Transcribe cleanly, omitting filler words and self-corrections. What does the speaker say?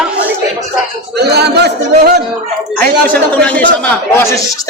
Dalawahan, boss, dalawahan. Ay, ito sa tunay niyo isama. Bawasan 60.